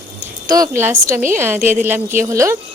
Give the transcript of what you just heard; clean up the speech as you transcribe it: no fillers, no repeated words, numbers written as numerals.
তো লাস্ট আমি দিয়ে দিলাম গিয়ে হলো।